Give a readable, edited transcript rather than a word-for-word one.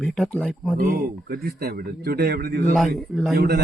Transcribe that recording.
भेटत लाईफमध्ये. हो, कधीच नाही भेटत. छोट्या एवढ्या दिवसात लाईव्ह. एवढं.